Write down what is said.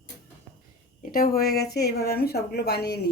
এটাও হয়ে গেছে। এইভাবে আমি সবগুলো বানিয়ে নিই।